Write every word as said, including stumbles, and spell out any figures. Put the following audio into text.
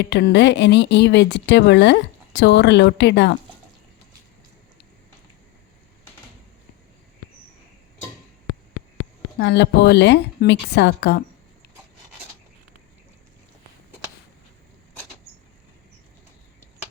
ഇട്ടുണ്ട്. ഇനി ഈ വെജിറ്റബിള് ചോറിലോട്ടിടാം. നല്ലപോലെ മിക്സാക്കാം.